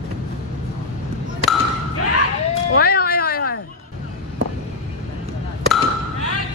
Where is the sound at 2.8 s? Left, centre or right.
Left.